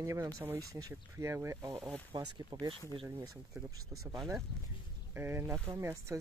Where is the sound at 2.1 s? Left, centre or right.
Right.